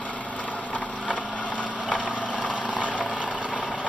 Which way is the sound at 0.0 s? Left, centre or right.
Left.